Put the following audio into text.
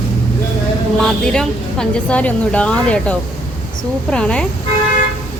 മധുരം പഞ്ചസാര ഒന്നും ഇടാതെ കേട്ടോ, സൂപ്പറാണേ.